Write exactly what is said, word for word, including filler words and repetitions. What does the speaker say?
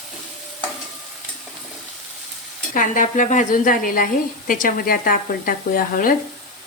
कांदा आपला भाजून झालेला आहे. त्याच्यामध्ये आता आपण टाकूया हळद.